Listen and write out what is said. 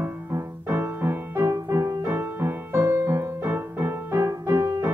(no speech)